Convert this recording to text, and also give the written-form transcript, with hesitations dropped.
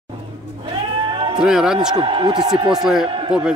Trener Radničkog, utisci posle pobede.